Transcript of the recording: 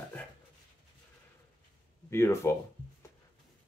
Beautiful.